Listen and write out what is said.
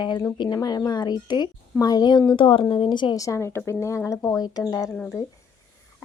പിന്നെ മഴ മാറിയിട്ട് മഴയൊന്ന് തോർന്നതിന് ശേഷമാണ് കേട്ടോ പിന്നെ ഞങ്ങൾ പോയിട്ടുണ്ടായിരുന്നത്.